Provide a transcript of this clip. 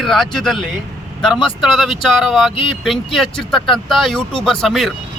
ರಾಜ್ಯದಲ್ಲಿ ಧರ್ಮಸ್ಥಳದ ವಿಚಾರವಾಗಿ ಬೆಂಕಿ ಹಚ್ಚಿರ್ತಕ್ಕಂಥ ಯೂಟ್ಯೂಬರ್ ಸಮೀರ್.